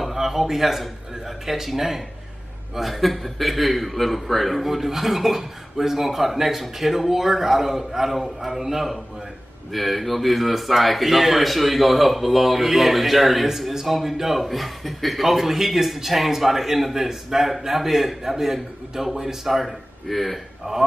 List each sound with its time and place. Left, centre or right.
0.1 s a man's voice: centre